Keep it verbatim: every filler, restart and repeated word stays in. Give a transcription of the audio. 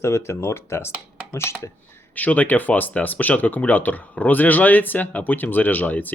Ставити Nord-тест. Бачите? Що таке fast-тест? Спочатку акумулятор розряджається, а потім заряджається.